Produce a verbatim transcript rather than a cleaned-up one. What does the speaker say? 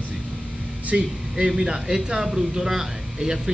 Sí, eh, mira, esta productora, ella es.